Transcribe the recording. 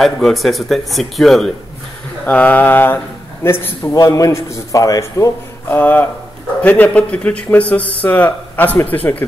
Го аксесвате securely. Днес ще си поговорим мъничко за това нещо. Предния път приключихме с асиметрична.